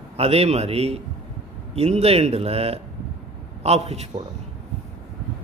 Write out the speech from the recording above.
அதே மாதிரி இந்த எண்டில் ஆஃப் ஹிச் போடணும்.